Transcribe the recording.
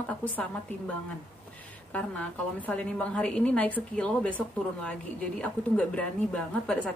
Aku sama timbangan. Karena kalau misalnya nimbang hari ini naik sekilo, besok turun lagi. Jadi aku tuh nggak berani banget pada saat